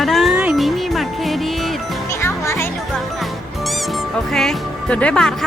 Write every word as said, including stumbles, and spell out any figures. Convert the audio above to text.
ได้มีมีบัตรเครดิต ไม่เอามาให้ดูก่อนค่ะ โอเค จดด้วยบัตรค่ะ